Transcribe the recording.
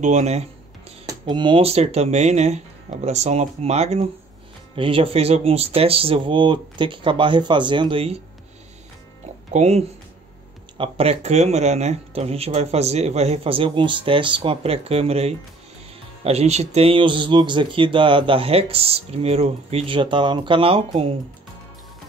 Né? O Monster também, né? Abração lá pro Magno. A gente já fez alguns testes, eu vou ter que acabar refazendo aí com a pré-câmera, né? Então a gente vai refazer alguns testes com a pré-câmera aí. A gente tem os slugs aqui da Rex, primeiro vídeo já tá lá no canal com